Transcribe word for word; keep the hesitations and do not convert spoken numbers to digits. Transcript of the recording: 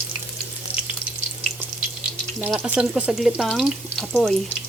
Lalakasan ko saglit ang apoy.